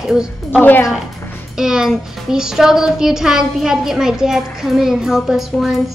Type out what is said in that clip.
It was all tech. And we struggled a few times. We had to get my dad to come in and help us once.